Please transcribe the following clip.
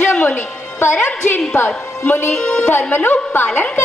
મુનિ પરમ જીન ભક્ત, મુનિ ધર્મનું પાલન.